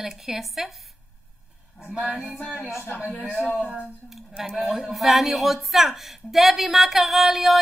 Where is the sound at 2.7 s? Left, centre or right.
Left.